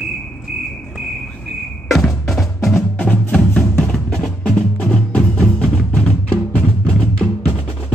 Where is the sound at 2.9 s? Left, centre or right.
Left.